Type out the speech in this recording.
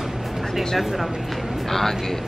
I think that's what I'm gonna get. I get.